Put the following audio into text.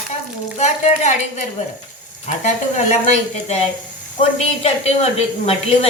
आता मुगाच्या डाळीबरोबर आता तुम्हाला माहीतच आहे, कोणतीही चटणी म्हटली.